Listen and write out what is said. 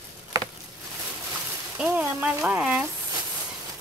And my last.